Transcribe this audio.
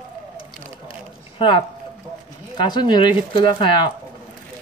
Sarap. Kaso nireheat ko lang kaya.